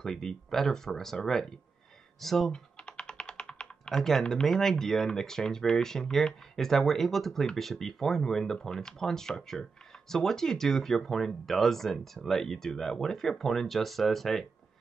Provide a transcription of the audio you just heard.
Completely better for us already. So again, the main idea in the exchange variation here is that we're able to play bishop e4 and we're in the opponent's pawn structure. So what do you do if your opponent doesn't let you do that? What if your opponent just says, hey,